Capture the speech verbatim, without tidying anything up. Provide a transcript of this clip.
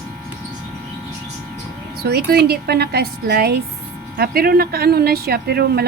So ito hindi pa naka-slice. Ah, pero nakaano na siya, pero malaki.